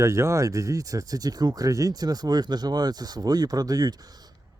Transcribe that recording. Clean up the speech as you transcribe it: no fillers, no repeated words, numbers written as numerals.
Ай-яй, дивіться, це тільки українці на своїх наживаються, свої продають.